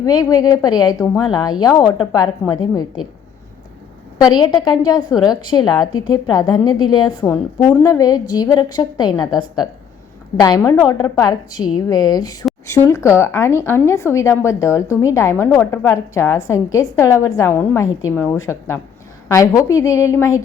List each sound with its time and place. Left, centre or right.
0.0 s speech: centre
4.2 s speech: centre